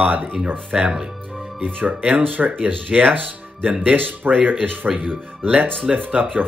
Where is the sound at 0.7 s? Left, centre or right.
Right.